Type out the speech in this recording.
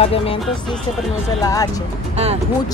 Papiamento sí se pronuncia la H. Ah.